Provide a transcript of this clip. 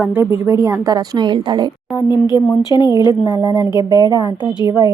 ಬಂದರೆ ಬಿಡಬೇಡಿ ಅಂತ ರಚನಾ ಹೇಳ್ತಾಳೆ. ನಾನು ನಿಮಗೆ ಮುಂಚೆನೇ ಹೇಳಿದ್ನಲ್ಲ ನನಗೆ ಬೇಡ ಅಂತ ಜೀವ.